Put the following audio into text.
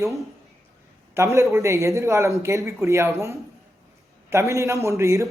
தமிழர்களுடைய எதிர்காலம் கேள்விக்குறியாகும். தமிழினம் ஒன்று.